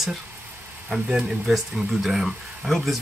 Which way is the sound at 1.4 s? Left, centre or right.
Centre.